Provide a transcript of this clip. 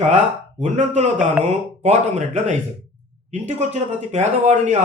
ఉన్నంతలో దానం కోటంరెడ్ల నైజం. ఇంటికొచ్చిన ప్రతి పేదవాడిని.